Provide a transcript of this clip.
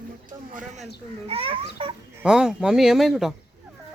Mummy ఏమైంది?